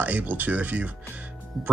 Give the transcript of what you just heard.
Able to if you